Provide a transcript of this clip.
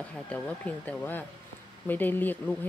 ค่ะ แต่ว่าเพียงแต่ว่า ไม่ได้เรียกลูกให้